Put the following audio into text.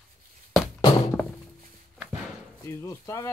Изоставя.